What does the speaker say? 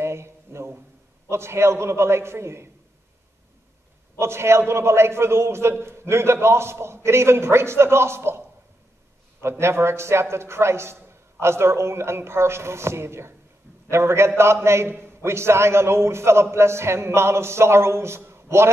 No. What's hell going to be like for you? What's hell going to be like for those that knew the gospel, could even preach the gospel, but never accepted Christ as their own and personal Saviour? Never forget that night we sang an old Philip Bliss hymn, Man of Sorrows, what